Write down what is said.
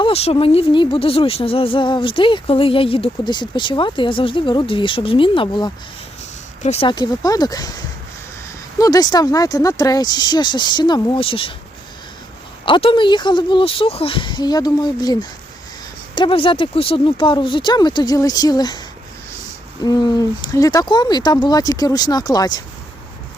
Що мені в ній буде зручно. Завжди, коли я їду кудись відпочивати, я завжди беру дві, щоб змінна була про всякий випадок. Ну, десь там, знаєте, на тре, чи ще щось, чи намочиш. А то ми їхали, було сухо, і я думаю, блін, треба взяти якусь одну пару взуття. Ми тоді летіли літаком, і там була тільки ручна кладь.